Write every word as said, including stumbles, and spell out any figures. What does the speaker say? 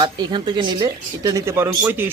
আর এখান থেকে নিলে এটা নিতে পারবেন পঁয়ত্রিশ।